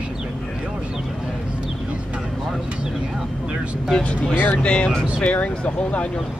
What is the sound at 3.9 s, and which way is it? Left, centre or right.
Speech, left.